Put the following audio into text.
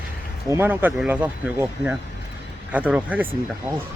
5만원까지 올라서 요거 그냥 가도록 하겠습니다. 어우.